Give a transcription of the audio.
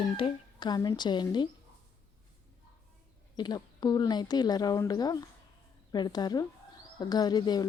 ఉంటే కామెంట్ చేయండి. ఇలా పువ్వులనైతే ఇలా రౌండ్గా పెడతారు గౌరీదేవులు.